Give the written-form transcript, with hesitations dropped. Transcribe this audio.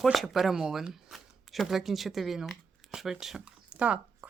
Хоче перемовин, щоб закінчити війну швидше. Так.